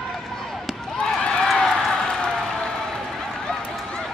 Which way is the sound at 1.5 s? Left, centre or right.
Centre.